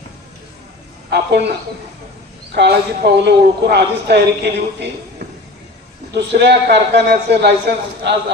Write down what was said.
आपण काळाची पावलं ओळखून आधीच तयारी केली होती. दुसऱ्या कारखान्याचं लायसन्स आज.